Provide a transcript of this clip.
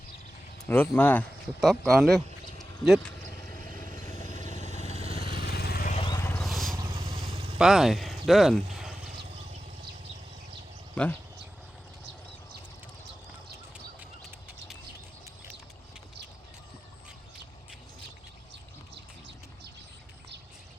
รถมา stop ก่อนเร็ว หยุด ไป เดิน ไป